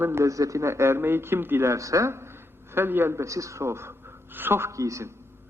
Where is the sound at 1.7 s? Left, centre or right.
Right.